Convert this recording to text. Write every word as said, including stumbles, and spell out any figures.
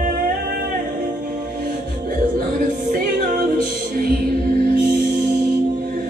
There's not a thing I would change.